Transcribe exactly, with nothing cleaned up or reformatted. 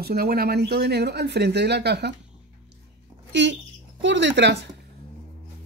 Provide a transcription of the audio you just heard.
Una buena manito de negro al frente de la caja y por detrás.